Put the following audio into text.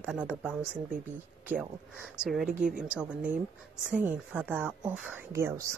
Another bouncing baby girl. So he already gave himself a name, saying father of girls.